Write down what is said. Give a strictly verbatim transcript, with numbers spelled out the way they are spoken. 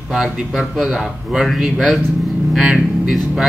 For the purpose of worldly wealth and the.